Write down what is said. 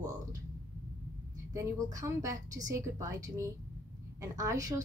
World. Then you will come back to say goodbye to me, and I shall